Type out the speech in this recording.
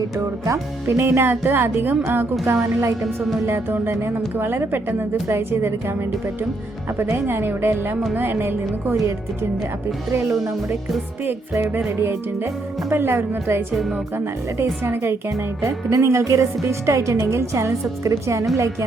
ഇട്ട് കൊടുക്കാം. പിന്നെ ഇതിനകത്ത് അധികം കുക്കാവാനുള്ള ഐറ്റംസ് ഒന്നും ഇല്ലാത്തതുകൊണ്ട് തന്നെ നമുക്ക് വളരെ പെട്ടെന്ന് ഇത് ഫ്രൈ ചെയ്തെടുക്കാൻ വേണ്ടി പറ്റും. അപ്പോൾ ദേ ഞാനിവിടെ എല്ലാം ഒന്ന് എണ്ണയിൽ നിന്ന് കോരിയെടുത്തിട്ടുണ്ട്. അപ്പോൾ ഇത്രയേ ഉള്ളൂ, നമ്മുടെ crispy egg fry ഇവിടെ റെഡി ആയിട്ടുണ്ട്. അപ്പോൾ എല്ലാവരും ഒന്ന് ട്രൈ ചെയ്ത് നോക്കുക, നല്ല ടേസ്റ്റാണ് കഴിക്കാനായിട്ട്. പിന്നെ നിങ്ങൾക്ക് ഈ റെസിപ്പി ഇഷ്ടമായിട്ടുണ്ടെങ്കിൽ ചാനൽ സബ്സ്ക്രൈബ് ചെയ്യാനും ലൈക്ക് ചെയ്യാനും.